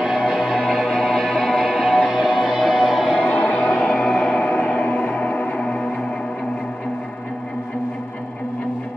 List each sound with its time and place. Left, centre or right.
0.0 s music: centre
2.1 s music: centre
3.2 s music: centre